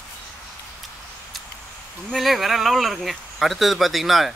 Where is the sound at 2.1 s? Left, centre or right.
Centre.